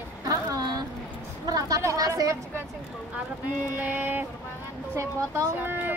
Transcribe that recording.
Heeh. Meratapi nasib. Arep mulih sik potongan.